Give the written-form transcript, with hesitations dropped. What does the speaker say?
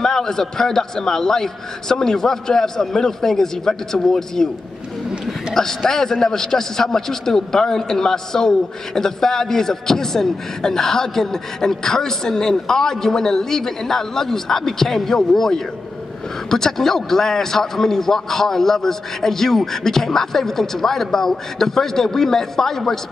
Smile is a paradox in my life. So many rough drafts of middle fingers erected towards you. A stanza never stresses how much you still burn in my soul. In the 5 years of kissing and hugging and cursing and arguing and leaving and I love yous, I became your warrior, protecting your glass heart from any rock hard lovers, and you became my favorite thing to write about. The first day we met, fireworks.